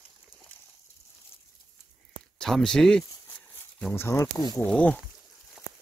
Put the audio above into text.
잠시 영상을 끄고.